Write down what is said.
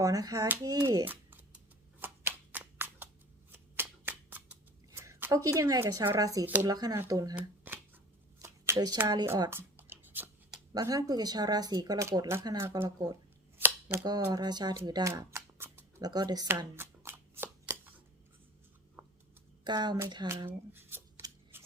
นะคะที่ เขาคิดยังไงกับชาวราศีตุลลัคนาตุลคะ The Chariot บางท่านคุยกับชาวราศีกรกฎลัคนากรกฎ แล้วก็ราชาถือดาบ แล้วก็ The Sun เก้าไม้เท้า